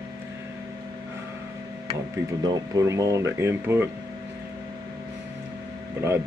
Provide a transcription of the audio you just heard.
A lot of people don't put them on the input, but I